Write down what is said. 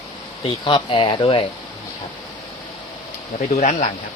ตีครอบแอร์ด้วยนะครับ เดี๋ยวไปดูด้านหลังครับ